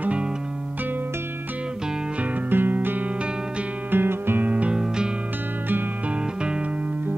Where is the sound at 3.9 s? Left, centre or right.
Right.